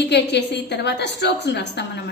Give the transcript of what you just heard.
Indicate చేసి తర్వాత strokes రాస్తాం అన్నమాట.